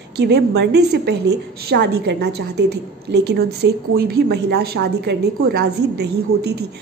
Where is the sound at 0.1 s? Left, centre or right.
Right.